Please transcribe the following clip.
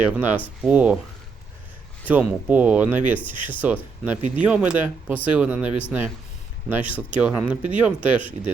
В нас по цьому, по навісці 600 на підйом іде, посилене навісне на 600 кг на підйом, теж іде.